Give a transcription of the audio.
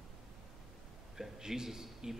In fact, Jesus even